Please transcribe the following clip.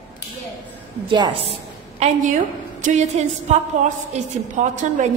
Yes. Yes. And you? Do you think sports is important when